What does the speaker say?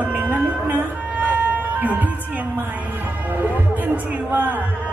คนหนึ่งนะลูกนะ อยู่ที่เชียงใหม่ ท่านชื่อว่า